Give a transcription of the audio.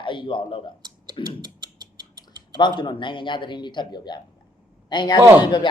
အဲ့ဒီရွာကိုလောက်တာအပေါက်ကျွန်တော်နိုင်ငံခြားသတင်းလေးထပ်ပြောပြမယ်နိုင်ငံခြားသတင်းလေးပြောပြ။